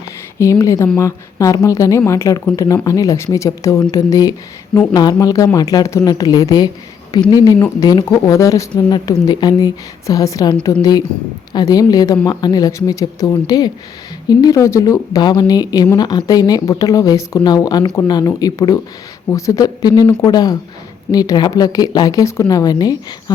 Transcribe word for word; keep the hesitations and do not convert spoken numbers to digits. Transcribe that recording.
ఏం లేదమ్మా, నార్మల్గానే మాట్లాడుకుంటున్నాం అని లక్ష్మి చెప్తూ ఉంటుంది. నువ్వు నార్మల్గా మాట్లాడుతున్నట్టు లేదే, పిన్ని నిన్ను దేనికో ఓదారుస్తున్నట్టుంది అని సహస్ర అంటుంది. అదేం లేదమ్మా అని లక్ష్మి చెప్తూ ఉంటే, ఇన్ని రోజులు బావని యమున అత్తయ్యనే బుట్టలో వేసుకున్నావు అనుకున్నాను, ఇప్పుడు వసుధ పిన్నిని కూడా నీ ట్రాప్లోకి లాగేసుకున్నావని.